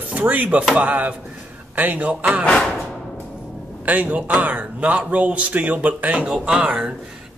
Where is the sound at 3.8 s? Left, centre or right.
Right.